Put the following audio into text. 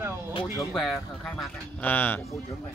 Bộ trưởng về khai mạc này. À. Bộ trưởng về.